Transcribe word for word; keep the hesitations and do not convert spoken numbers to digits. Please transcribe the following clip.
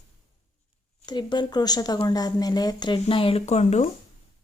Triple crochet ತಗೊಂಡಾದಮೇಲೆ ಥ್ರೆಡ್ನ ಎಳ್ಕೊಂಡು.